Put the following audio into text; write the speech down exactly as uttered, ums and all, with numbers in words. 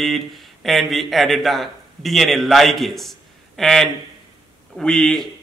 And we added the D N A ligase, and we